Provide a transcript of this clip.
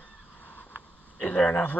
Is there enough